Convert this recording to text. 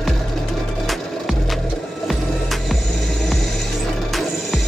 (no speech)